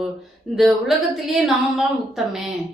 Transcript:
இந்த உலகத்திலேயே நான் தான் உத்தமே.